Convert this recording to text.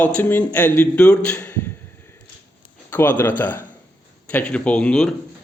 6054 kvadrata təklif olunur.